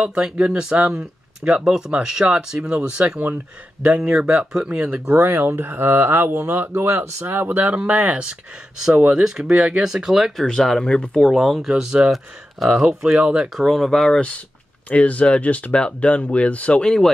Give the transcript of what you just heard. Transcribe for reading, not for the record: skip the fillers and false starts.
Thank goodness I'm got both of my shots, even though the second one dang near about put me in the ground. I will not go outside without a mask. So this could be, I guess, a collector's item here before long, because hopefully all that coronavirus is just about done with. So anyway,